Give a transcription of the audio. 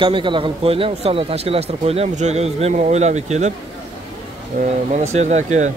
Skameykalar qilib qo'yilgan, ustalar tashkillashtirib qo'yilgan. Bu joyga o'zi bemalol oilaviy kelib, mana shu yerdagi.